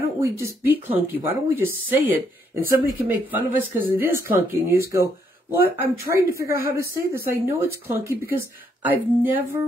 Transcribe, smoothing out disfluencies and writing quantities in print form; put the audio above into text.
Don't we just be clunky? Why don't we just say it and somebody can make fun of us because it is clunky, and you just go, well, I'm trying to figure out how to say this. I know it's clunky because I've never